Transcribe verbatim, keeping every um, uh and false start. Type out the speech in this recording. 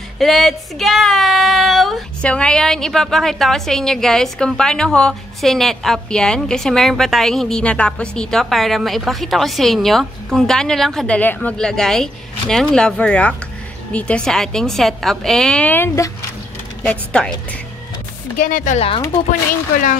Let's go! So ngayon, ipapakita ko sa inyo guys kung paano ko sinet up yan. Kasi meron pa tayong hindi natapos dito para maipakita ko sa inyo kung gaano lang kadali maglagay ng lava rock dito sa ating setup. And let's start! Ganito lang, pupunuin ko lang.